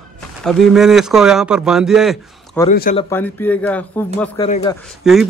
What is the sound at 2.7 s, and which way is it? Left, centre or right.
Speech, left.